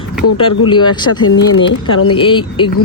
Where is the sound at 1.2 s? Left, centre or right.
Left.